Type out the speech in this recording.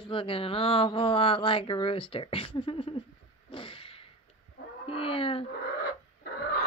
Looking an awful lot like a rooster. Yeah.